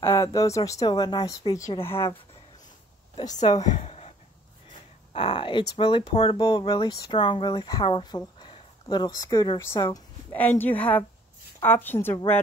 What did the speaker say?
Those are still a nice feature to have. So it's really portable, really strong, really powerful little scooter. So, and you have options of red.